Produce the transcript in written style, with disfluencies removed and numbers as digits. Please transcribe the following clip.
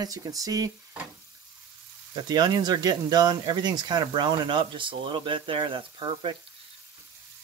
You can see that the onions are getting done. Everything's kind of browning up just a little bit there. That's perfect.